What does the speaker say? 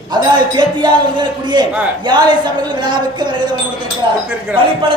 அதாவது பேத்தியாக இருக்கக்கூடிய யாழை சபைகள் விழாவுக்கு வருகை கொடுத்திருக்கிறார். வழிபட.